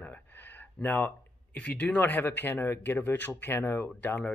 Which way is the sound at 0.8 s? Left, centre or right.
Left.